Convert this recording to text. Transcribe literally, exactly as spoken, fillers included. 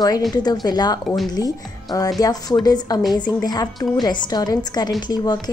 Into the villa only. Uh, their food is amazing. They have two restaurants currently working.